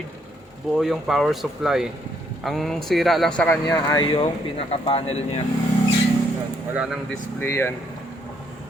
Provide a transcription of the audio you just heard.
Buo yung power supply. Ang sira lang sa kanya ay yung pinaka-panel niya. Yan, wala nang display yan.